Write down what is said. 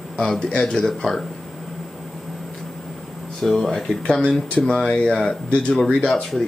of the edge of the part. So I could come into my digital readouts for the